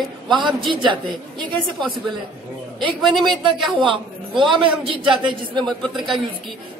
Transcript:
वहां हम जीत जाते हैं, ये कैसे पॉसिबल है? एक महीने में इतना क्या हुआ? गोवा में हम जीत जाते हैं जिसमें मतपत्र का यूज की।